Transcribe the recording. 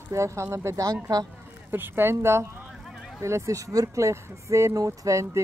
Bei euch allen bedanken für Spenden, weil es ist wirklich sehr notwendig.